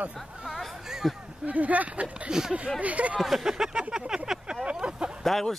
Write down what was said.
That was.